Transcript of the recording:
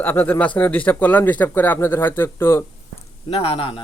আপনাদের মাঝখানে ডিস্টার্ব করলাম, ডিস্টার্ব করে আপনাদের হয়তো একটু না না না।